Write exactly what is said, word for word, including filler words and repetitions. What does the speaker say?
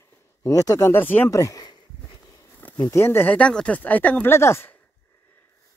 En esto hay que andar siempre. ¿Me entiendes? Ahí están, ahí están completas.